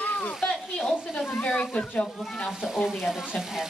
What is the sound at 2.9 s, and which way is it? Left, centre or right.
Speech, centre.